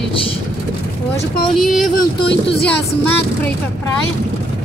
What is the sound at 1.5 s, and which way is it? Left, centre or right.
Speech, centre.